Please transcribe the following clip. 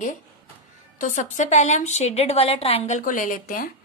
तो सबसे पहले हम शेडेड वाले ट्रायंगल को ले लेते हैं।